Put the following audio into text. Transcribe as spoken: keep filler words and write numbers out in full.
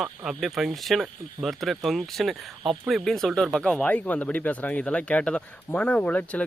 அப்படியே function, birthday function அப்படி இப்படின்னு சொல்லிட்டு ஒரு பக்கம் வாய்க்கு வந்தபடி பேசுகிறாங்க. இதெல்லாம் கேட்டதும் மன உளைச்சலுக்கு.